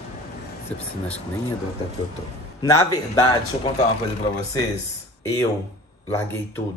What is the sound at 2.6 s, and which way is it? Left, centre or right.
Speech, centre.